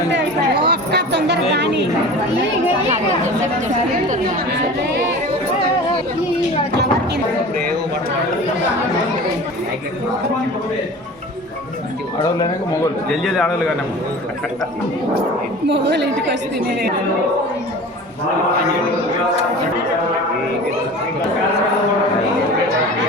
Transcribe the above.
ఒక్క తొందర కానీ. ఆడవాళ్ళు మొగోళ్ళు జల్ది జల్ది ఆడవాళ్ళు కానీ. మొగోళ్ళు ఇంటికి వస్తే.